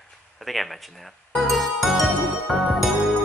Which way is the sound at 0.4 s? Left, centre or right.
Centre.